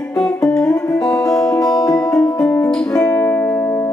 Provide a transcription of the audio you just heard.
(no speech)